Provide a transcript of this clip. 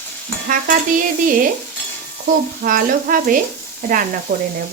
ঢাকা দিয়ে দিয়ে খুব ভালোভাবে রান্না করে নেব।